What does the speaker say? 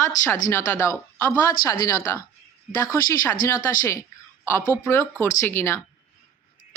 স্বাধীনতা দাও, অবাধ স্বাধীনতা। দেখো সেই স্বাধীনতা সে অপপ্রয়োগ করছে কিনা।